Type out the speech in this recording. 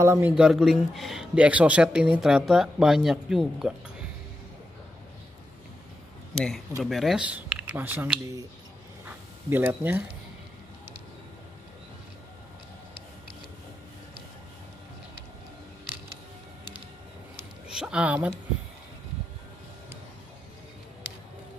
Mengalami gargling di Exocet ini ternyata banyak juga. Nih, udah beres, pasang di biletnya. Amat.